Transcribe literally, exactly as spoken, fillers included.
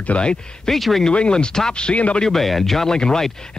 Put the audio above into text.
Tonight, featuring New England's top C and W band, John Lincoln Wright.